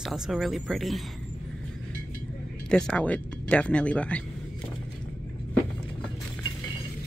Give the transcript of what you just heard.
It's also really pretty. This I would definitely buy.